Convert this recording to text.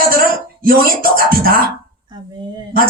영이 똑같다. 아멘. 맞아.